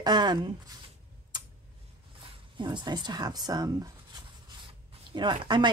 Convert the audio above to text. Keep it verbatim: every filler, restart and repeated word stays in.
Um, you know, it's nice to have some, you know, I might.